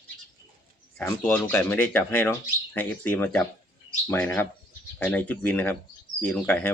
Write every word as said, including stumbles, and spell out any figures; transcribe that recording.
สามตัวลุงไก่ไม่ได้จับให้เนาะให้ FC มาจับใหม่นะครับ ภายในชุดวินนะครับ ที่ลุงไก่ให้